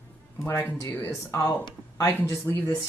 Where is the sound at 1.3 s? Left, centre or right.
Left.